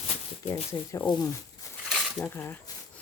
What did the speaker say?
จะแกงใส่ชะอม นะคะ